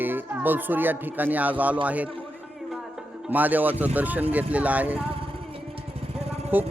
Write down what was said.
बलसूर या ठिकाणी आज आलो आहेत. महादेवाचं दर्शन घेतलेलं आहे. खूप.